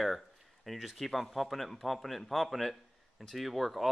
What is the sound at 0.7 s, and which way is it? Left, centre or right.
Speech, centre.